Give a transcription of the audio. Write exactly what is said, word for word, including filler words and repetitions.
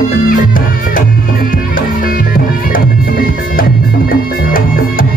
(no speech)